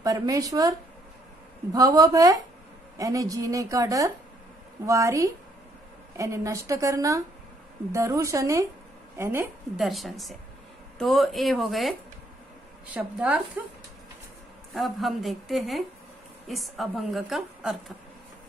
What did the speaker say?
परमेश्वर, भव भय यानी जीने का डर, वारी यानी नष्ट करना, दरुशने यानी दर्शन से। तो ये हो गए शब्दार्थ। अब हम देखते हैं इस अभंग का अर्थ।